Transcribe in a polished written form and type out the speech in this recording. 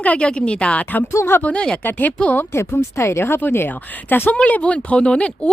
가격입니다. 단품 화분은 약간 대품 스타일의 화분이에요. 자, 선물해본 번호는